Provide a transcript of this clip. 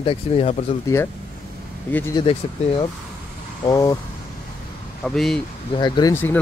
Taxi में यहाँ पर चलती है। ये चीज़ें देख सकते हैं आप। और अभी जो है ग्रीन सिग्नल।